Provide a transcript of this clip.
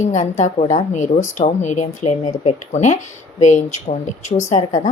అంతా కూడా మీరు stove medium flame మీద పెట్టుకునే వేయించుకోండి. చూసారు కదా,